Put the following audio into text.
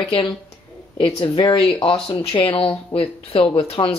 It's a very awesome channel filled with tons